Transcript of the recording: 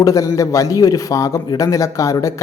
കൂടുതലിന്റെ വലിയൊരു ഭാഗം ഇടനിലക്കാരുടെ.